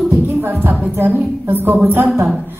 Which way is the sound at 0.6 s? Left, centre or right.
Right.